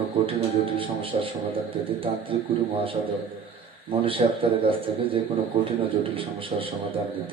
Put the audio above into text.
কঠিন ও জটিল সমস্যার সমাধান পেতে তান্ত্রিক গুরু মহাসাধক মনীষা আক্তারের কাছ থেকে যে কোনো কঠিন ও জটিল সমস্যার সমাধান নিতে।